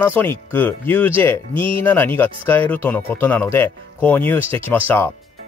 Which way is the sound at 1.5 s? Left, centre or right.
Centre.